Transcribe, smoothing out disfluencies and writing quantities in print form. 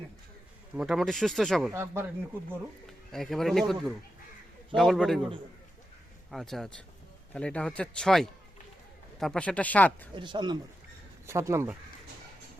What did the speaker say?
মোটামুটি সুস্থ সবল। একবারে নিখুঁত গরু। একেবারে নিখুঁত গরু, ডবল বডির গরু। আচ্ছা আচ্ছা, তাহলে এটা হচ্ছে 6, তারপর সেটা 7। এটা 7 নম্বর। 7 নম্বর।